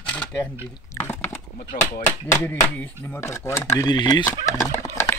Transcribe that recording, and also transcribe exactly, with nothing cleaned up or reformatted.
De terno de, de, Motocoy. De dirigir isso, de motocross. De dirigir isso? É.